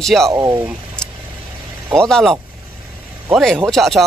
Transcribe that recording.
Triệu có ra lộc, có thể hỗ trợ cho.